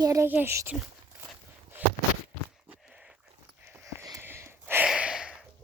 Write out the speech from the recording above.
Yere geçtim.